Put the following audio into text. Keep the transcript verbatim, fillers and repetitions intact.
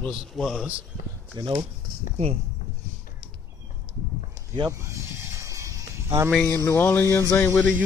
Was, was, you know? Hmm. Yep. I mean, New Orleans ain't with it.